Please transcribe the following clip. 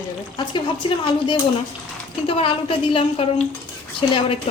যাবে। আজকে ভাবছিলাম আলু দেবো না, কিন্তু আবার আলুটা দিলাম, কারণ ছেলে আবার একটু।